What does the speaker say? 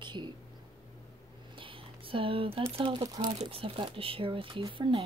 Cute. So that's all the projects I've got to share with you for now.